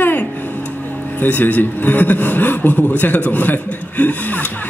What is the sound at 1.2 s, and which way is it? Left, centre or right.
A man's voice, left.